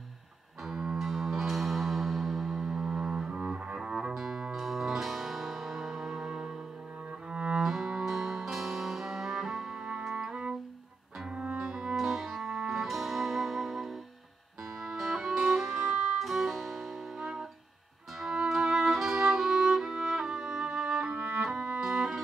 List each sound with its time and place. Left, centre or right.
0.7 s music: centre; by 11.6 s right
11.6 s music: centre